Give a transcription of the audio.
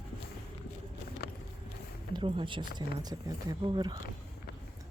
Друга частина — це п'ятий поверх.